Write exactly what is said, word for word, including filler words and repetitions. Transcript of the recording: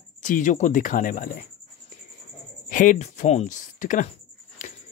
चीज़ों को दिखाने वाले हैं, हेडफोन्स, ठीक है ना।